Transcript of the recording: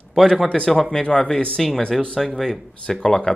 Pode acontecer o rompimento de uma veia? Sim, mas aí o sangue vai ser colocado.